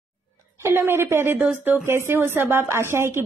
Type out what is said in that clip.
Hello मेरे प्यारे दोस्तों, कैसे हो सब आप? आशा है कि।